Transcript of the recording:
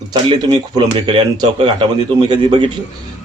चालले तुम्ही फुलंब्रीकडे आणि चौका घाटामध्ये तुम्ही कधी बघितलं.